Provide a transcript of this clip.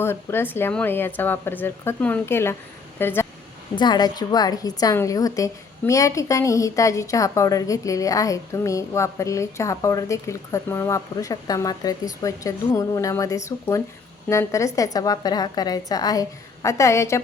भरपूर असल्यामुळे याचा वापर जर खत म्हणून केला तर झाडाची वाढ ही चांगली होते. मी या ठिकाणी ही ताजी चहा पावडर घेतलेली आहे. तुम्ही वापरलेली चहा पावडर देखील खत म्हणून वापरू शकता, मात्र ती स्वच्छ धुवून उन्हामध्ये सुकवून नंतरच त्याचा वापर हा करायचा आहे. आता याच्या